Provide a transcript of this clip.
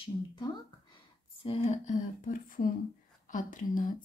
Так, це парфум А13.